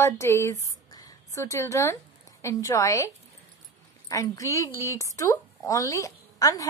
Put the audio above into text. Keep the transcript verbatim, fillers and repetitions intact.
Days. So children, enjoy, and greed leads to only unhappiness.